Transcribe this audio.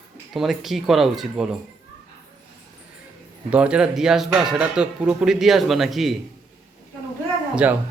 তোমার কি করা উচিত বলো? দরজাটা দিয়ে আসবা, সেটা তো পুরোপুরি দিয়ে আসবা নাকি? যাও।